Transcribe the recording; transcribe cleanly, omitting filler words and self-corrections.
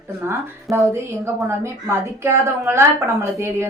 மட்டும்தான். ரெண்டாவது எங்கே போனாலுமே மதிக்காதவங்களாம் இப்போ நம்மளை தேடி.